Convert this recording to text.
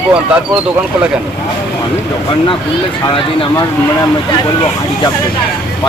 তারপরে দোকান খোলা কেন? আমি দোকান না খুললে সারাদিন আমার মানে আমি কী বলবো, হাঁড়ি চাপবে না।